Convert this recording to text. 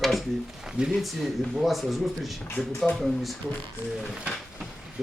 Черкаській міліції відбулася зустріч депутатів міської.